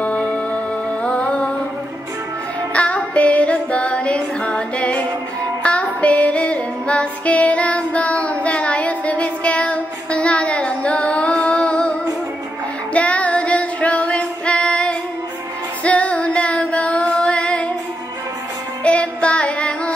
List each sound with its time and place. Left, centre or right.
0.0 s music: centre
2.7 s female singing: centre
12.9 s female singing: centre
15.8 s music: centre
18.9 s music: centre